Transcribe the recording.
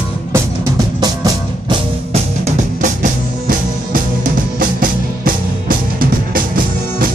(no speech)